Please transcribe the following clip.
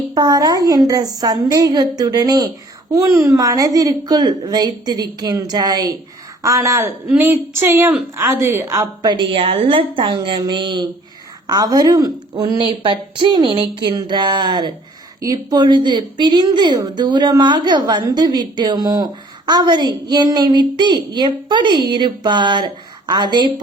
நினைப்பாரா என்ற சந்தேகத்துடனே உன் மனதிற்குள் வைத்திருக்கின்றாய். ஆனால் நிச்சயம் அது அப்படி அல்ல தங்கமே. அவரும் உன்னை பற்றி நினைக்கின்றார். இப்பொழுது பிரிந்து தூரமாக வந்து விட்டோமோ, அவர் என்னை விட்டு எப்படி இருப்பார்? அதே.